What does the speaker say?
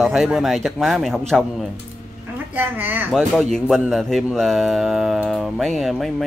Tao thấy bữa nay chắc má mày không xong rồi. Ăn hết trơn à. Mới có diện binh là thêm là mấy.